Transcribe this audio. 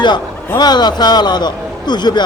ဘာမှသာစားရလာတော့သူ့ရွတ်ပြ။